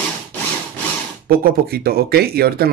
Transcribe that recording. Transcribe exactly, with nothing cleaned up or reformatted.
Poco a poquito, ¿ok? Y ahorita